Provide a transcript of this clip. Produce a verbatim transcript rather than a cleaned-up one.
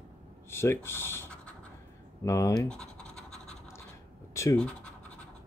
Six, nine, two,